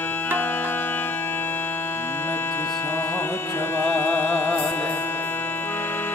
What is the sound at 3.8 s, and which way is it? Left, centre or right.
Music, left.